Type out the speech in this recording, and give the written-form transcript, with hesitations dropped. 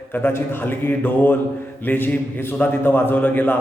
कदाचित हलगी, ढोल, लेझीम हे सुद्धा तिथं वाजवलं गेलं.